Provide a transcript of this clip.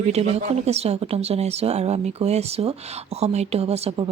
ভিডিঅ'লৈ সকলোকে স্বাগতম জনাইছোঁ আৰু আমি গৈ আছোঁ অসম সাহিত্য সভা চাবৰ।